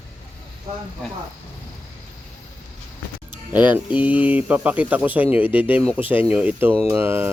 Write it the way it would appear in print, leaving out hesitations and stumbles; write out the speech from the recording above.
Ayan, ipapakita ko sa inyo, ide-demo ko sa inyo itong